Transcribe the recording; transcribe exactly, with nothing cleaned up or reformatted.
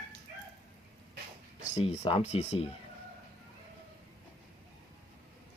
สี่สามสี่สี่